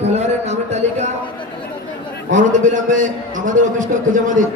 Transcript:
খেলোয়াড়ের নামের তালিকা অনতিবিলম্বে আমাদের অফিস কক্ষে জমা দিন।